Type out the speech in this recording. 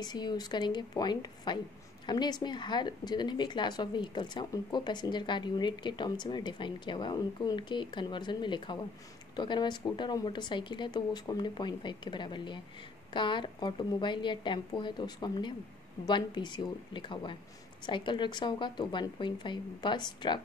Use करेंगे 0.5। हमने इसमें हर जितने भी class of vehicles हैं उनको passenger car unit के टर्म्स में डिफाइन किया हुआ है, उनको उनके कन्वर्जन में लिखा हुआ है। तो अगर हमारा स्कूटर और मोटरसाइकिल है तो वो उसको हमने 0.5 के बराबर लिया है। कार, ऑटोमोबाइल या टेम्पो है तो उसको हमने 1 PCU लिखा हुआ है। साइकिल रिक्शा होगा तो 1.5, बस, ट्रक।